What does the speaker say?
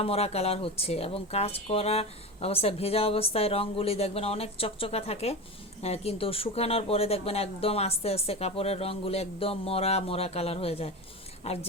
মরা কালার হচ্ছে। এবং কাজ করা অবস্থায় ভেজা অবস্থায় রঙগুলি দেখবেন অনেক চকচকা থাকে, কিন্তু শুকানোর পরে দেখবেন একদম আস্তে আস্তে কাপড়ের রঙগুলি একদম মরা মরা কালার হয়ে যায়। আর।